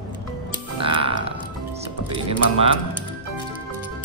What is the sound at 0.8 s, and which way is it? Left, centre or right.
Music, centre.